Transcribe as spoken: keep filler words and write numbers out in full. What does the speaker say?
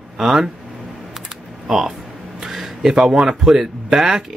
On, off. If I want to put it back